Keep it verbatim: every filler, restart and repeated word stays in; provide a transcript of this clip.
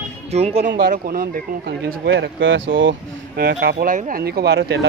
Zoom ko dong baro kono dekho kangkin supoy rek so kapola gile ani ko baro tela.